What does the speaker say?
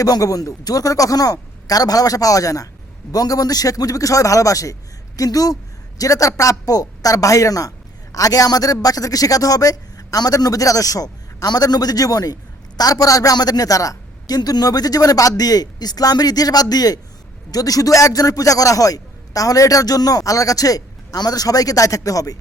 বঙ্গবন্ধু। জোর করে কখনো কারো ভালোবাসা পাওয়া যায় না। বঙ্গবন্ধু শেখ মুজিবকে সবাই ভালোবাসে, কিন্তু যেটা তার প্রাপ্য তার বাইরে না। আগে আমাদের বাচ্চাদেরকে শেখাতে হবে আমাদের নবীদের আদর্শ, আমাদের নবীদের জীবনে, তারপর আসবে আমাদের নেতারা। কিন্তু নবীদের জীবনে বাদ দিয়ে, ইসলামের ইতিহাস বাদ দিয়ে যদি শুধু একজনের পূজা করা হয়, তাহলে এটার জন্য আল্লাহর কাছে আমাদের সবাইকে দায় থাকতে হবে।